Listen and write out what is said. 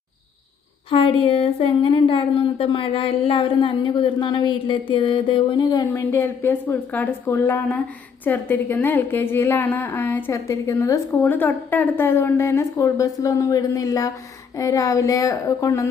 Hi dears, എങ്ങനെ ഉണ്ടായിരുന്നു ഇന്നത്തെ മഴ? എല്ലാവരും നനഞ്ഞു കുതിർന്നാണ് വീട്ടിലെത്തിയത്. ദേവുവിന് government LPS Pulkad സ്കൂളിലാണ് ചേർത്തിരിക്കുന്നത്. LKGയിലാണ് ചേർത്തിരിക്കുന്നത്. സ്കൂൾ തൊട്ടടുത്തായതുകൊണ്ട് തന്നെ സ്കൂൾ ബസ്സിലൊന്നും വിടുന്നില്ല. രാവിലെ കൊണ്ടുവന്ന്.